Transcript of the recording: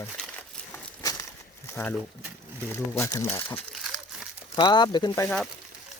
พาลูกดูลูกว่าขันหมากครับ ครับ เดี๋ยวขึ้นไปครับ